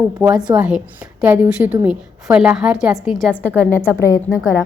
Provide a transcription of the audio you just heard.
उपवास जो आहे त्या दिवशी तुम्ही फलाहार जास्तीत जास्त करण्याचा प्रयत्न करा.